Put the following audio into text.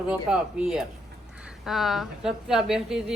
રોકાવ પિયર. હા. સત્તા બેસતી હતી.